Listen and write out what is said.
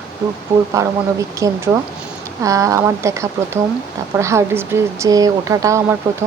রূপপুর পারমাণবিক কেন্দ্র আমার দেখা প্রথম। তারপর হার্ডিঞ্জ ব্রিজে ওঠাটাও আমার প্রথম।